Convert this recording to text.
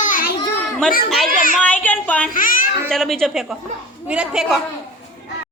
આવી ગયો, મ આવી ગયો ને પણ. ચલો, બીજો ફેંકો. વિરત, ફેંકો.